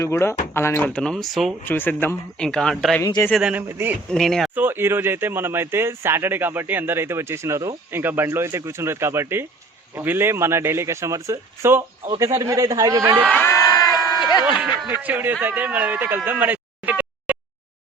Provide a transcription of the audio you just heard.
కూడా అలానే వెళ్తున్నాం. సో చూసేద్దాం. ఇంకా డ్రైవింగ్ చేసేది అనేది నేనే. సో ఈ రోజు అయితే మనమైతే సాటర్డే కాబట్టి అందరు అయితే వచ్చేసినారు. ఇంకా బండిలో అయితే కూర్చున్నారు కాబట్టి వీళ్ళే మన daily customers. So ఒకసారి మీరైతే హాయ్ చెప్పండి. నెక్స్ట్ వీడియోస్ అయితే మనమైతే కలుద్దాం. మన.